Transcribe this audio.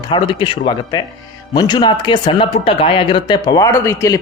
ಒದ್ದಾಡೋದಕ್ಕೆ ಶುರುವಾಗುತ್ತೆ. ಮಂಜುನಾಥ್ಗೆ ಸಣ್ಣ ಪುಟ್ಟ ಗಾಯ ಆಗಿರುತ್ತೆ. ಪವಾಡ ರೀತಿಯಲ್ಲಿ.